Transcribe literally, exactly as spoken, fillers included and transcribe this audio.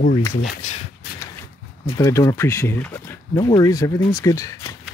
Worries a lot. Not that I don't appreciate it, but no worries, everything's good.